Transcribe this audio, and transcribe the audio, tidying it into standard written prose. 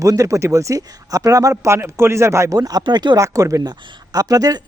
বোনদের প্রতি বলছি, আপনারা আমার কলিজার ভাই বোন, আপনারা কেউ রাগ করবেন না। আপনাদের।